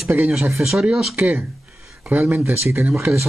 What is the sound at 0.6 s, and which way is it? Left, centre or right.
Speech, centre.